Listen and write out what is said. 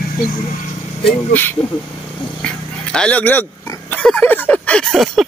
Alog, log.